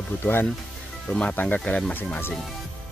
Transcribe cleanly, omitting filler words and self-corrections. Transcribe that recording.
Kebutuhan rumah tangga kalian masing-masing.